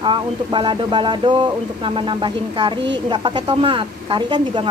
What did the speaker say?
Untuk balado-balado, untuk nambah-nambahin kari, nggak pakai tomat. Kari kan juga nggak.